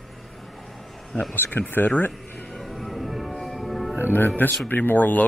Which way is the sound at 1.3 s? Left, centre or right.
Left.